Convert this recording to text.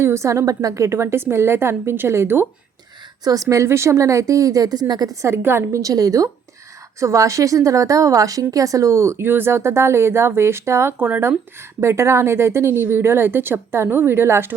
చూసాను, బట్ నాకు ఎటువంటి స్మెల్ అయితే అనిపించలేదు. సో స్మెల్ విషయంలోనైతే ఇదైతే నాకైతే సరిగ్గా అనిపించలేదు. సో వాష్ చేసిన తర్వాత వాషింగ్కి అసలు యూజ్ అవుతుందా లేదా, వేస్టా, కొనడం బెటరా అనేది అయితే నేను ఈ వీడియోలో అయితే చెప్తాను. Video last.